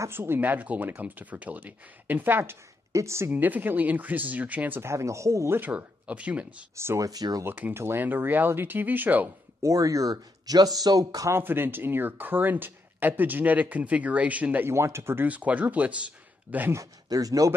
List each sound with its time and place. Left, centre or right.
0.1 s speech: right
2.9 s speech: right
3.3 s speech: right
4.8 s speech: right
5.5 s speech: right
6.8 s speech: right
7.1 s speech: right
7.4 s speech: right
7.7 s speech: right
9.6 s speech: right
11.3 s speech: right
14.7 s speech: right
15.2 s speech: right
16.7 s speech: right